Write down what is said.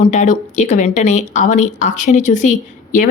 ఉంటాడు. ఇక వెంటనే అవని అక్షయ్ని చూసి,